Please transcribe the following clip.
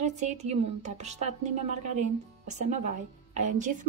Recetë ju mund ta përshtatni me margarinë ose me vaj, ajo gjithmonë.